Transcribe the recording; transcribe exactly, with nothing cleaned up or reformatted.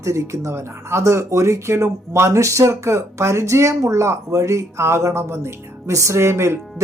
കാത്തിരിക്കുന്നവനാണ്. അത് ഒരിക്കലും മനുഷ്യർക്ക് പരിചയമുള്ള വഴി ആകണമെന്നില്ല. മിസ്രയീമിൽ.